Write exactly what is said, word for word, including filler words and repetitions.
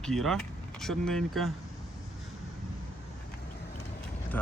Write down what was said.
Шкіра чорненька.